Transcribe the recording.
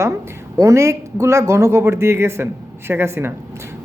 অনেকগুলা গণকবর দিয়ে গেছেন শেখ হাসিনা।